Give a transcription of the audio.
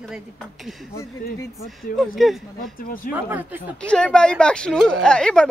Hat die was übrig gehabt? Schau mal, ich mach Schluss. Immer.